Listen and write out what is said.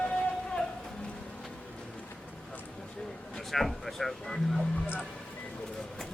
Prashant, Prashant.